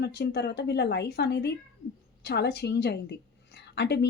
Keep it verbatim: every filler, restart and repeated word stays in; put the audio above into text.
వచ్చిన తర్వాత వీళ్ళ లైఫ్ అనేది చాలా చేంజ్ అయింది. అంటే మీ.